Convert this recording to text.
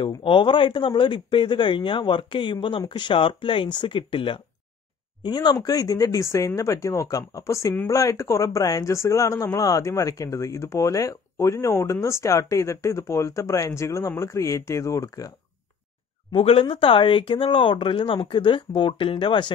ഓവറായിട്ട് നമ്മൾ ഡിപ്പ് ചെയ്ത് കഴിഞ്ഞാൽ വർക്ക് ചെയ്യുമ്പോൾ നമുക്ക് ഷാർപ്പ് ലൈൻസ് കിട്ടില്ല. ഇനി നമുക്ക് ഇതിന്റെ ഡിസൈനിനെ പറ്റി നോക്കാം. അപ്പോൾ സിമ്പിളായിട്ട് കുറേ ബ്രാഞ്ചസുകളാണ് നമ്മൾ ആദ്യം വരയ്ക്കേണ്ടത്. ഇതുപോലെ ഒരു നോഡിൽ നിന്ന് സ്റ്റാർട്ട് ചെയ്തിട്ട് ഇതുപോലത്തെ ബ്രാഞ്ചുകൾ നമ്മൾ ക്രിയേറ്റ് ചെയ്ത് കൊടുക്കുക. മുകളിൽ നിന്ന് താഴേക്ക് എന്നുള്ള ഓർഡറിൽ നമുക്കിത് ബോട്ടിലിന്റെ വശം.